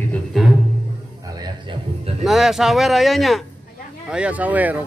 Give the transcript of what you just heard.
Ditutup kalian siap punten. Nah, sawer aya nya. Aya sawer.